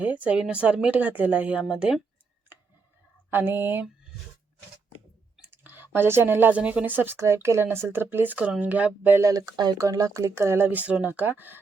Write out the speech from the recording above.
चवीनुसार मीठ घातलेलं आहे यामध्ये. आणि माझ्या चॅनलला अजूनही कोणी सबस्क्राईब केलं नसेल तर प्लीज करून घ्या. बेल आयकॉनला क्लिक करायला विसरू नका.